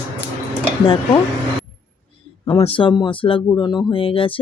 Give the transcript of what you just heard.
দেখো আমার সব মশলা গুঁড়োনো হয়ে গেছে।